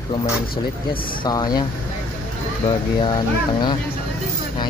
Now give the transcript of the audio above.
Lumayan sulit guys, soalnya bagian tengah. Nah,